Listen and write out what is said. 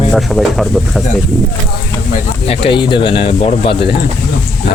আমরা সবাই শরবত খাচ্ছি। একটা ই দেবেন, বরফ বাদে, হ্যাঁ।